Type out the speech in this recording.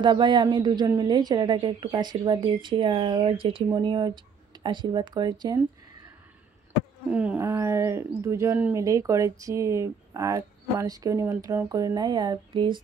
দাদাভাই আমি দুজন মিলেই ছেলেটাকে একটু আশীর্বাদ দিয়েছি, আর ওর জেঠিমণিও আশীর্বাদ করেছেন। আর দুজন মিলেই করেছি, আর মানুষকেও নিমন্ত্রণ করে নাই। আর প্লিজ।